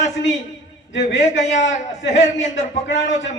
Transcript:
વિકાસની જે વેગ અહીંયા શહેરની અંદર પકડાણો છે.